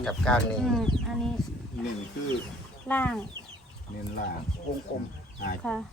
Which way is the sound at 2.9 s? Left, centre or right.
Centre.